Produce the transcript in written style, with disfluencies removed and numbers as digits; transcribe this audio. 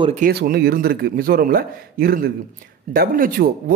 ஒரு கேஸ் ஒன்று இருந்திருக்கு, மிசோரமில் இருந்திருக்கு. WHO.